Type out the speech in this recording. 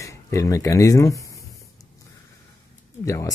El mecanismo ya va.